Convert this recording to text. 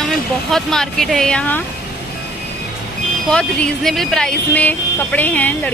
में बहुत मार्केट है यहाँ, बहुत रीजनेबल प्राइस में कपड़े हैं।